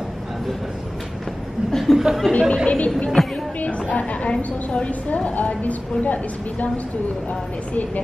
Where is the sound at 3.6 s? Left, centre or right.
Left.